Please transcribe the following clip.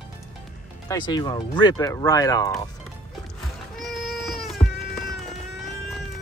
They say you're gonna rip it right off.